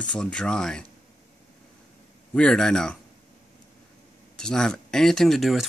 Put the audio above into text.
Drawing. Weird, I know. Does not have anything to do with